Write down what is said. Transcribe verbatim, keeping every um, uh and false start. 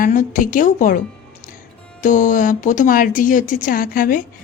বানানোর থেকেও বড়। তো প্রথম আর্জি হচ্ছে চা খাবে।